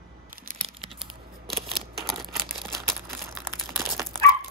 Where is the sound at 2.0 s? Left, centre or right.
Centre.